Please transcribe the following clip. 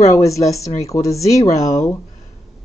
Is less than or equal to 0.